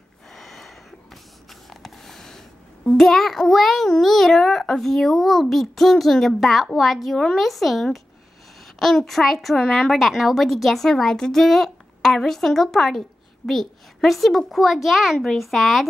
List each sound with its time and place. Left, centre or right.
0.3 s a sound: centre
1.5 s a child's voice: centre
10.9 s speech: centre